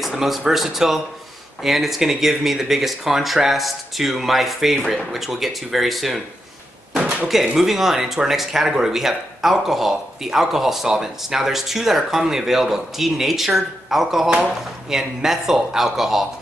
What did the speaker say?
It's the most versatile, and it's going to give me the biggest contrast to my favorite, which we'll get to very soon. Okay, moving on into our next category, we have alcohol, the alcohol solvents. Now there's two that are commonly available, denatured alcohol and methyl alcohol.